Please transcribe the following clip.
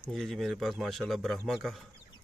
ये जी मेरे पास माशाल्लाह ब्राह्मा का।